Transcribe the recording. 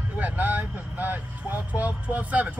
We had 9 plus 9, 12, 12, 12, 7.